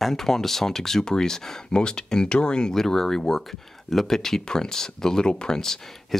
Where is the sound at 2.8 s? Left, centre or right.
Centre.